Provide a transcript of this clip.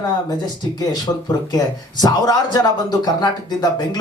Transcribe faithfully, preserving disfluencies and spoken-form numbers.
ಮೆಜೆಸ್ಟಿಕ್ಗೆ, ಯಶವಂತಪುರಕ್ಕೆ ಸಾವಿರಾರು ಜನ ಬಂದು ಕರ್ನಾಟಕದಿಂದ ಬೆಂಗಳೂರು.